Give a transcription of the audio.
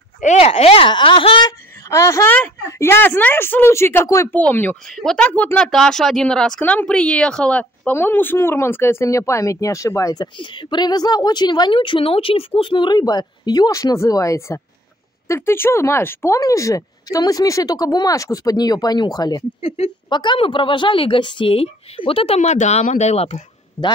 Ага. Я, знаешь, случай какой помню? Вот так вот Наташа один раз к нам приехала, по-моему, с Мурманска, если мне память не ошибается. Привезла очень вонючую, но очень вкусную рыбу. Ёж называется. Так ты что, Маш, помнишь же, что мы с Мишей только бумажку с-под нее понюхали? Пока мы провожали гостей, вот эта мадама, дай лапу.